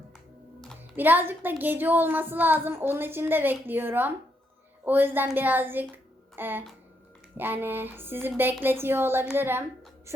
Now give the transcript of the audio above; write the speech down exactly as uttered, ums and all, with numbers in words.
Birazcık da gece olması lazım. Onun için de bekliyorum. O yüzden birazcık e, yani sizi bekletiyor olabilirim. Şu